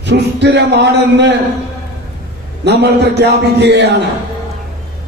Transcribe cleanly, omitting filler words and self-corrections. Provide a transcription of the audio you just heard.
സുസ്ഥിരമാണെന്ന് നമ്മൾ പ്രഖ്യാപിക്കുകയാണ്.